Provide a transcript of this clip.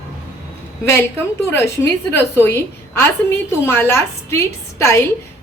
Welcome to Rashmi's Rasoi. आज मी तुम्हाला street style.